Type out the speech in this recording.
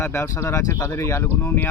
ব্যবসাদার আছে তাদের এই আলুগুলোও নেওয়া।